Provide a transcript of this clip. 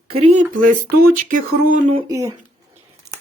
Кріп, листочки хрону і.